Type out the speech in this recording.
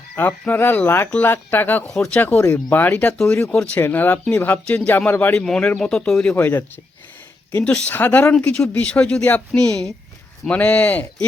আপনারা লাখ লাখ টাকা খরচা করে বাড়িটা তৈরি করছেন আর আপনি ভাবছেন যে আমার বাড়ি মনের মতো তৈরি হয়ে যাচ্ছে, কিন্তু সাধারণ কিছু বিষয় যদি আপনি মানে।